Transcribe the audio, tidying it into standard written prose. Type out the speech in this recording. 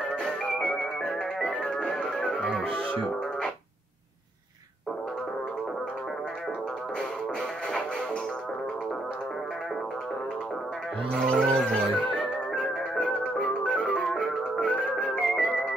Oh, shoot. Oh, boy.